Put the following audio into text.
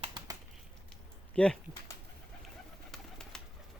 Gel.